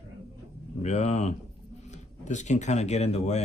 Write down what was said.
Yeah, this can kind of get in the way.